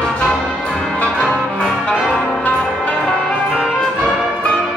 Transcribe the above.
(no speech)